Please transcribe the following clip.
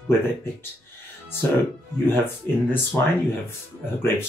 where they picked. So you have, in this wine, you have grapes.